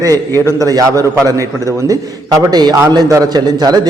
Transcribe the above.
750 రూపాయలు అనేటువంటిది ఉంది. కాబట్టి ఆన్లైన్ ద్వారా చెల్లించాలి.